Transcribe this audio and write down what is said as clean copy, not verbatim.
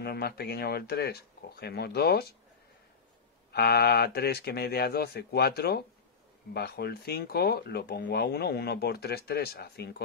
1 es más pequeño que el 3, cogemos 2. A 3 que me dé a 12, 4, bajo el 5, lo pongo a 1, 1 por 3, 3, a 5,